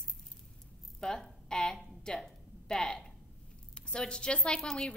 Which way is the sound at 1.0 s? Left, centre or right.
Centre.